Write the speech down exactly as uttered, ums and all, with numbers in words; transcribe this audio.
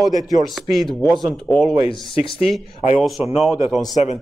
That your speed wasn't always sixty. I also know that on seven.